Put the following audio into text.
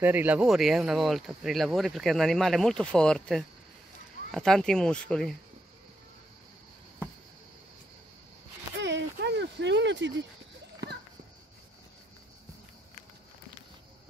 Per i lavori, una volta, per i lavori, perché è un animale molto forte, ha tanti muscoli. E quando se uno ti dice.